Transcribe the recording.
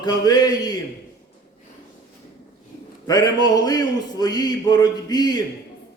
Макавеї перемогли у своїй боротьбі.